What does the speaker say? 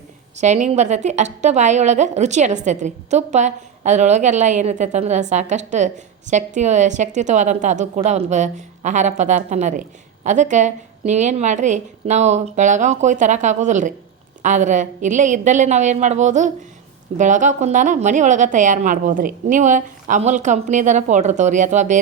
Shining ಬರ್ತೈತಿ, ಅಷ್ಟು ಬಾಯಿಯೊಳಗೆ ರುಚಿ ಅನಿಸ್ತೈತೆ ರೀ. ತುಪ್ಪ ಅದರೊಳಗೆಲ್ಲ ಏನಿರ್ತೈತೆ ಅಂದ್ರೆ ಸಾಕಷ್ಟು ಶಕ್ತಿಯುತವಾದಂಥ ಅದು ಕೂಡ ಒಂದು ಆಹಾರ ಪದಾರ್ಥನ ರೀ. ಅದಕ್ಕೆ ನೀವೇನು ಮಾಡಿರಿ, ನಾವು ಬೆಳಗಾವ್ಗೆ ಹೋಗಿ ತರಕ್ಕೆ ಆಗೋದಿಲ್ಲ ರೀ. ಆದ್ರೆ ಇಲ್ಲೇ ಇದ್ದಲ್ಲೇ ನಾವು ಏನು ಮಾಡ್ಬೋದು, ಬೆಳಗಾವಿ ಕುಂದಾನ ಮನೆ ಒಳಗೆ ತಯಾರು ಮಾಡ್ಬೋದು ರೀ. ನೀವು ಅಮೂಲ್ ಕಂಪ್ನಿದರ ಪೌಡ್ರ್ ತೊಗೊರಿ ಅಥವಾ ಬೇರೆ.